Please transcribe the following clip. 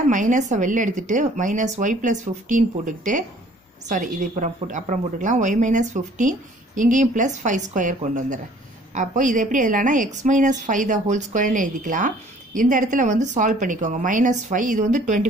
மைனஸை வெளில எடுத்துட்டு minus Y plus 15 போட்டுக்கிட்டு, சாரி, இது அப்புறம் போட்டுக்கலாம். ஒய் மைனஸ் 15 இங்கேயும் ப்ளஸ் 5 ஸ்கொயர் கொண்டு வந்துடுறேன். அப்போ இதை எப்படி எழுதலாம்னா x minus 5 the whole ஸ்கொயர்னு எழுதிக்கலாம். இந்த இடத்துல வந்து சால்வ் பண்ணிக்கோங்க. மைனஸ் 5 இது வந்து 20.